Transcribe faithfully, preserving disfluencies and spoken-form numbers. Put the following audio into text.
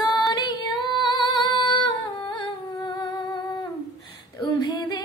तुम्हें।